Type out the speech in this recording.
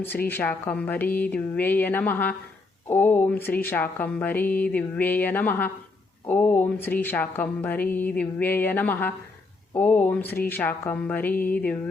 श्री शाकंभरी दिव्यै नमः. ॐ श्री शाकंभरी दिव्यै नमः. ॐ श्री शाकंभरी दिव्यै नमः. ॐ श्री शाकंभरी दिव्य.